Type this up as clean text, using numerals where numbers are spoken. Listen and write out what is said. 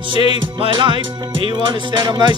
Save my life. You understand my.